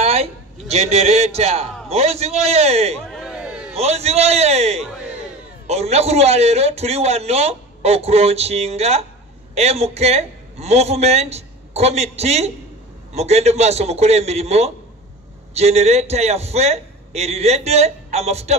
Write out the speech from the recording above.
Generator. Muhoozi oye! Muhoozi oye! Olunaku lwa leero tuli wano okulaunchinga MK Movement Committee. Mugende mu maaso mukole emirimu. Generator yaffe eri ready, amafuta.